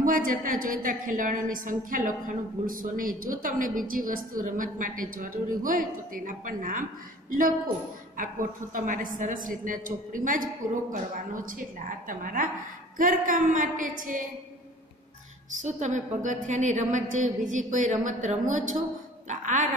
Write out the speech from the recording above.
રમવા જતા જોઈતા ખેલાડીઓની સંખ્યા લખવાનું ભૂલશો નહીં. જો તમને બીજી વસ્તુ રમત માટે જરૂરી હોય તો તેના પર નામ લખો. આ કોઠો તમારે સરસ રીતના ચોપડીમાં જ પૂરો કરવાનો છે, એટલે આ તમારા ઘરકામ માટે છે. શું તમે પગથિયાની રમત જેવી બીજી કોઈ રમત રમો છો? તો આ